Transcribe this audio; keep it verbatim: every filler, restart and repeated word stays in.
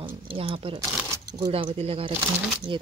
यहाँ पर गुलदावती लगा रखे हैं। ये।